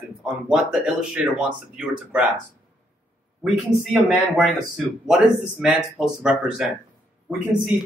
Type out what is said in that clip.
On what the illustrator wants the viewer to grasp. We can see a man wearing a suit. What is this man supposed to represent? We can see